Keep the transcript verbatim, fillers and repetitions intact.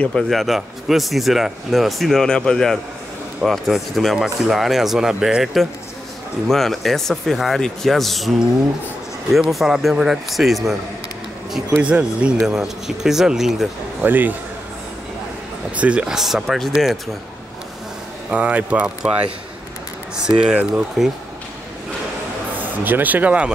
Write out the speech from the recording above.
Rapaziada, ó. Ficou assim, será? Não, assim não, né, rapaziada? Ó, tem aqui também a McLaren, a zona aberta. E, mano, essa Ferrari aqui azul. Eu vou falar bem a verdade pra vocês, mano. Que coisa linda, mano. Que coisa linda. Olha aí. Ó, pra vocês verem. Essa parte de dentro, mano. Ai, papai. Cê é louco, hein? Um dia nós chega lá, mano.